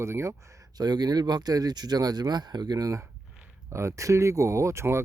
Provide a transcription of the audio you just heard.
거든요. 그래서 여기는 일부 학자들이 주장하지만 여기는 틀리고 정확.